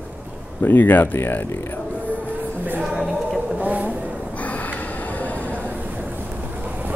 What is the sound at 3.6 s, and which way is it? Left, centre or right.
Vehicle, right.